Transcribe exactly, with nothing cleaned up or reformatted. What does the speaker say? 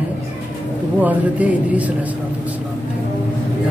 तो वो हज़रत इदरीस अलैहिस्सलाम थे।